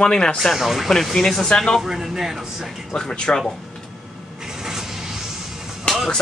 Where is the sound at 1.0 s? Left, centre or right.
Centre.